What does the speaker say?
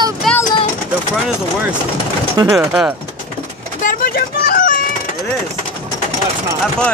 Bella. The front is the worst. Better put your foot away. It is. No, it's not. Have fun.